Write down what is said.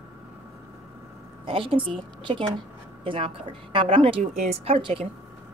And as you can see, chicken is now covered. Now what I'm going to do is cover the chicken.